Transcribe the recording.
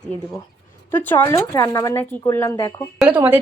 দিয়ে দেবো। তো চলো রান্নাবান্না কী করলাম দেখো। চলো তোমাদের।